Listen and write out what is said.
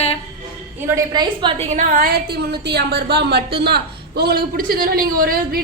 என்னுடைய ப்ரைஸ் பார்த்தீங்கன்னா 1350 ரூபாய் மட்டும்தான். உங்களுக்கு பிடிச்சதுன்னா நீங்கள் ஒரு